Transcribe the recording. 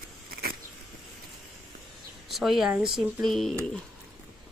So, yan, simply.